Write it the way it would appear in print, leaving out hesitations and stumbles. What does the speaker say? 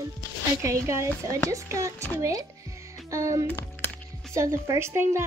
Okay, guys, so I just got to it. So the first thing that